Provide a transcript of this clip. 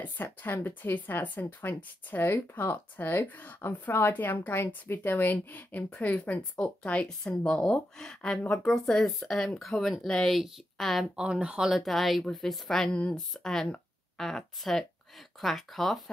September 2022, part 2. On Friday I'm going to be doing improvements, updates and more. And my brother's currently on holiday with his friends at Krakow.